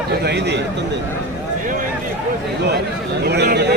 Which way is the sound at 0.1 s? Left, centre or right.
Right.